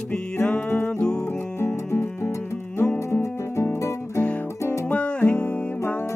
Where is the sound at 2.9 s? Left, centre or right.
Left.